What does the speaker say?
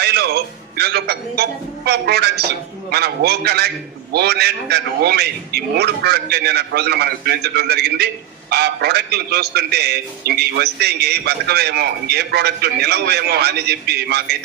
స్థాయిలో ఈరోజు ఒక గొప్ప ప్రోడక్ట్స్ మన ఓ connect, O net and oh mail, ఈ మూడు ప్రోడక్ట్లు నిన్న రోజున మనకు చూపించడం జరిగింది. ఆ ప్రోడక్ట్లు చూస్తుంటే ఇంక ఇవి వస్తే ఇంకే బతకవేమో, ఇంకే ప్రోడక్ట్లు నిలవేమో అని చెప్పి మాకైతే.